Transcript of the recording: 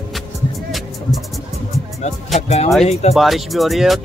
मैं तो थक गया हूँ यहीं तक। बारिश भी हो रही है।